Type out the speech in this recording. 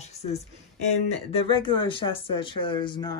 And the regular Shasta trailer is not.